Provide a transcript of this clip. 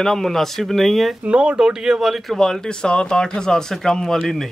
देना मुनासिब नहीं है। नो डाउट ये वाली क्वालिटी 7-8 हजार से कम वाली नहीं।